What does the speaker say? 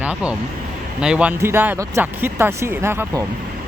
นะครับผม ในวันที่ได้รถจากฮิตาชินะครับผม